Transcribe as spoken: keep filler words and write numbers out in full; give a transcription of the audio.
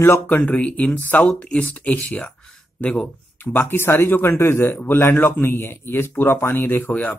Landlocked country in South East Asia. देखो, बाकी सारी जो कंट्रीज है वो लैंडलॉक नहीं है। ये पूरा पानी देखो यहाँ।